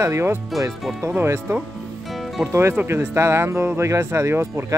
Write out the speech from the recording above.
A Dios pues por todo esto que se está dando. Doy gracias a Dios por cada